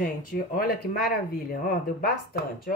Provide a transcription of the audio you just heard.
Gente, olha que maravilha, ó, deu bastante, ó.